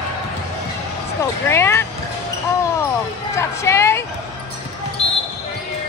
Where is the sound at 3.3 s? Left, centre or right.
Centre.